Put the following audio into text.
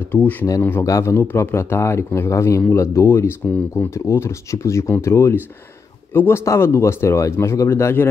Cartucho, né? Não jogava no próprio Atari, quando eu jogava em emuladores, com outros tipos de controles. Eu gostava do Asteroids, mas a jogabilidade era